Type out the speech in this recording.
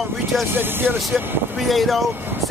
Reach us at the dealership, 380.